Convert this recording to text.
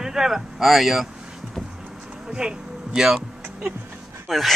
Driver. All right, yo. Okay. Yo.